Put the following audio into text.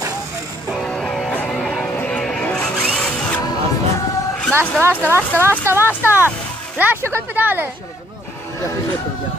Basta, basta, basta, basta, basta! Lascia quel pedale!